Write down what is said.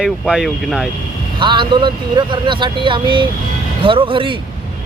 उपाययोजना आहेत? हा आंदोलन तीव्र करण्यासाठी आम्ही घरोघरी.